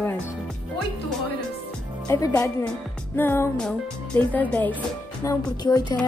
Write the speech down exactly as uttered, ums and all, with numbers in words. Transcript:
Eu acho. Oito horas. É verdade, né? Não, não. Desde as dez. Não, porque oito era.